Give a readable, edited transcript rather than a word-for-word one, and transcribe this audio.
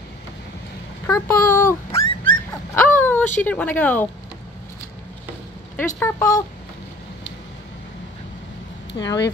Purple. Oh, she didn't want to go. There's Purple. Now we've